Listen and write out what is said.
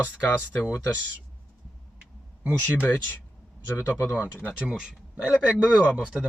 Kostka z tyłu też musi być, żeby to podłączyć. Znaczy musi. Najlepiej jakby była, bo wtedy